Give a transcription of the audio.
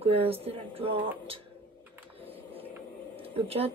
Grass that I dropped. Which I